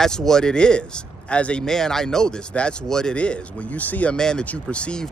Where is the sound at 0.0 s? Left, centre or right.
Centre.